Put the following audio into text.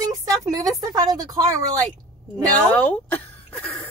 Stuff, moving stuff out of the car, and we're like, no.